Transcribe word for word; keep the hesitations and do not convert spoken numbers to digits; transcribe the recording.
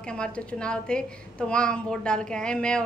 हमारे जो चुनाव थे तो वहाँ हम वोट डाल के आए। मैं।